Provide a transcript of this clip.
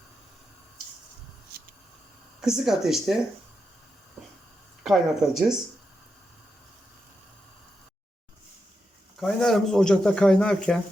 Kısık ateşte kaynatacağız. Kaynarımız ocakta kaynarken.